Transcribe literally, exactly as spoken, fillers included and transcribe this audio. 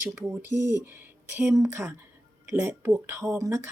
ชมพูที่เข้มค่ะ และบวกทองนะคะ